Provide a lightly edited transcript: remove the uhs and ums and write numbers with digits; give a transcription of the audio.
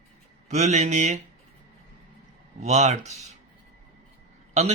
Böleni vardır.